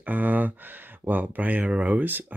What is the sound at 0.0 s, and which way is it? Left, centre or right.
Speech, right.